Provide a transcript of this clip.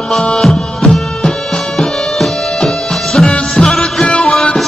سرې سترګې.